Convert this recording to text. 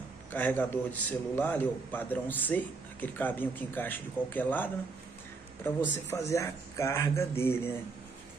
Carregador de celular ali, o padrão C, aquele cabinho que encaixa de qualquer lado, né? Para você fazer a carga dele, né?